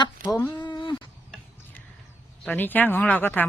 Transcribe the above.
ครับผม ตอนนี้ช่างของเราก็ทำ